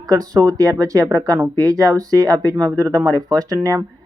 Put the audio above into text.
કરશો ત્યાર પછી આ પ્રકારનું પેજ આવશે. આ પેજમાં મિત્રો, તમારે ફર્સ્ટ નેમ.